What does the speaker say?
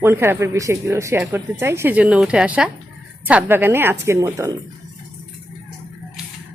মন খারাপের বিষয়গুলো শেয়ার করতে চাই, সেজন্য উঠে আসা ছাদ বাগানে আজকের মতন।